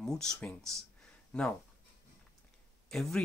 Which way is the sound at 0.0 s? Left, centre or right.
Centre.